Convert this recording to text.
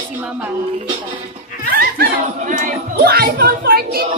Si Mama, tita. Oh, iPhone 14.